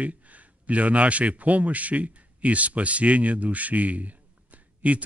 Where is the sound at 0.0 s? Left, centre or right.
Right.